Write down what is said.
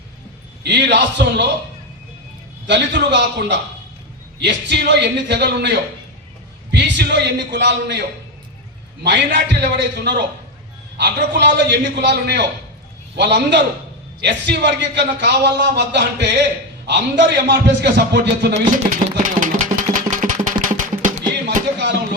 ఈ రాష్ట్రంలో దళితులు కాకుండా ఎస్టీలో ఎన్ని తెగలు ఉన్నాయో, బీసీలో ఎన్ని కులాలు ఉన్నాయో, మైనార్టీలు ఎవరైతే ఉన్నారో, అగ్రకులాల్లో ఎన్ని కులాలు ఉన్నాయో వాళ్ళందరూ ఎస్సీ వర్గీకరణ కావాలా వద్దా అంటే అందరూ ఎంఆర్పిఎస్కే సపోర్ట్ చేస్తున్న విషయం మీరు చూస్తూనే ఉన్నారు. ఈ మధ్యకాలంలో.